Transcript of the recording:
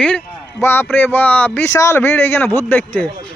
ভিড়, বাপরে বাপ, বিশাল ভিড় এখানে ভূত দেখতে।